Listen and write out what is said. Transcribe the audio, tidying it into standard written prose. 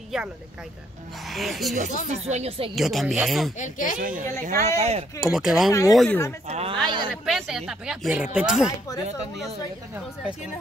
Ya no le caiga. Y yo sí sueño seguido. Yo también. ¿El qué? Que le cae. Como que va a un hoyo. Ay, de repente, hasta pegas. Y de repente. Ay, por eso uno sueña. O sea, tiene.